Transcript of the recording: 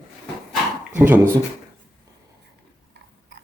상처 안 났어?